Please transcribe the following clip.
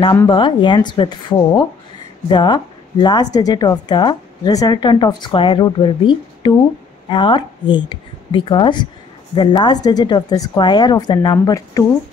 Number ends with 4, the last digit of the resultant of square root will be 2 or 8, because the last digit of the square of the number 2